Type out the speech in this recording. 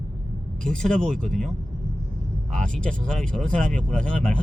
계속 쳐다보고 있거든요. 아, 진짜 저 사람이 저런 사람이었구나 생각을 많이.